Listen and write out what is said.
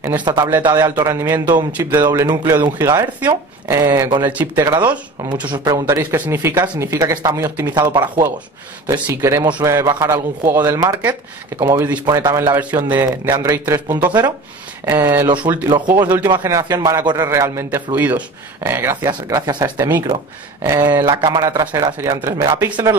En esta tableta de alto rendimiento un chip de doble núcleo de 1 GHz con el chip Tegra 2. Muchos os preguntaréis qué significa. Significa que está muy optimizado para juegos. Entonces, si queremos bajar algún juego del market, que como veis dispone también la versión de Android 3.0, los juegos de última generación van a correr realmente fluidos gracias a este micro. La cámara trasera serían 3 megapíxeles.